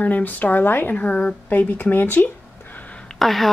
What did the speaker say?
Her name's Starlight and her baby Commanche. I have